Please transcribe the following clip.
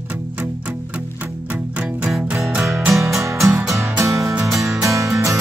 (no speech)